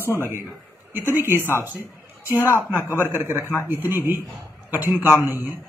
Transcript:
लगेगा। इतने के हिसाब से चेहरा अपना कवर करके रखना इतनी भी कठिन काम नहीं है।